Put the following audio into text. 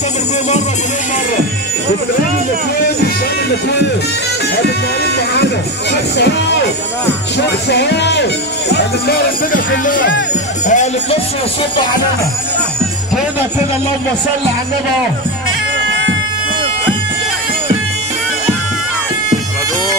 مرة مليون مرة وبنقول الاثنين والشباب الاثنين ادي المعروف معانا شيخ سعود، شيخ سعود، ادي النار الدنيا كلها اللي تبص ويصب علينا كده كده. اللهم صل على النبي اهو.